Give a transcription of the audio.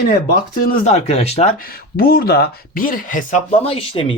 Baktığınızda arkadaşlar, burada bir hesaplama işlemi.